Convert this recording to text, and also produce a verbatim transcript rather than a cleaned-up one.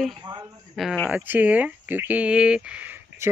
अच्छी है, क्योंकि ये।